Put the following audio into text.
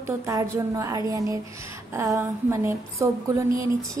তো তার জন্য আরিয়ানের মানে সোপগুলো নিয়ে নিচ্ছি।